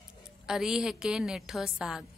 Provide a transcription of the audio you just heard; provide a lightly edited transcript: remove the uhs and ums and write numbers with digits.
और ई है के नेठो साग।